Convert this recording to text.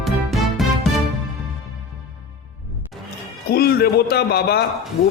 কুল দেবতা বাবা।